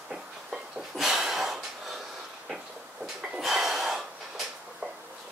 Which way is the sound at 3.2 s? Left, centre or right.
Centre.